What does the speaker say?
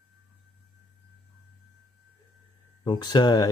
Donc ça